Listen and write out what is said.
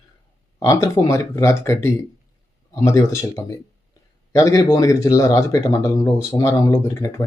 ఆంత్రోపోమార్ఫిక్ రాతి కడ్డీ అమ్మదేవత శిల్పమే. యాదాద్రి భువనగిరి జిల్లా రాజపేట మండలంలో సోమారంలో దొరికినటువంటి